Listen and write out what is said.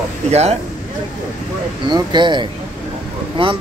You got it? Okay. Come on.